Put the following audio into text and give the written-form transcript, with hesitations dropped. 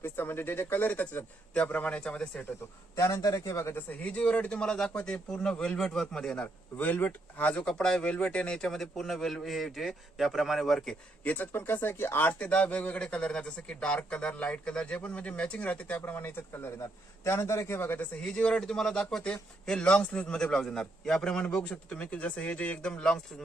पीसचा म्हणजे जे जे कलर आहे त्याच्यात त्याप्रमाणे याच्यामध्ये सेट होतो. त्यानंतर एक हे बघा, जसं ही जी व्हरायटी तुम्हाला दाखवते, पूर्ण वेल्वेट वर्क मध्ये येणार. वेल्वेट हा जो कपडा आहे, वेल्वेट आहे आणि याच्यामध्ये पूर्ण हे जे याप्रमाणे वर्क आहे. याच्यात पण कसं आहे की 8 ते 10 वेगवेगळे कलर येणार, जसं की dark colour, light colour, जे पण म्हणजे मॅचिंग राहते त्याप्रमाणे याच्यात कलर येणार. त्यानंतर एक हे बघा, जसं ही जी व्हरायटी तुम्हाला दाखवते, हे लॉंग स्लीव्ह मध्ये ब्लाऊज येणार. याप्रमाणे बघू शकता तुम्ही की जसं हे जे एकदम लॉंग स्लीव्ह.